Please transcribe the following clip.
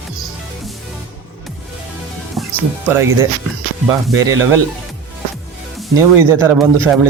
Super ಆಗಿದೆ ಬಾ, ಬೇರೆ ಲೆವೆಲ್. ನೀವು ಇದೇ ಥರ ಬಂದು ಫ್ಯಾಮಿಲಿ.